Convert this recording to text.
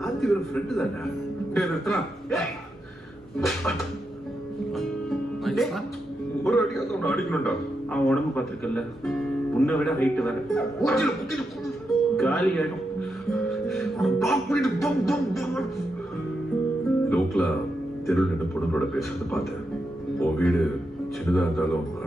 ஆர்த்தி ஒரு ஃப்ரெண்டு தானே? டேய் ரத்னா. ஒரு அடியாவது அவனை அடிக்கணும்டா. அவன் உடம்பு பார்த்துருக்கல, உன்னை விட ஹைட்டு வேற, காலி ஆயிடும். பிளாக் பண்ணிட்டு பம் பம் பம். லோக்கலா தெருவில் நின்று பொண்ணுங்களோட பேசுறத பார்த்தேன். உன் வீடு சின்னதா இருந்தாலும்.